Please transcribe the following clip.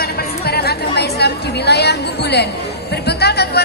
Persebaran agama Islam di wilayah Bubulan. Berbekal kekuatan.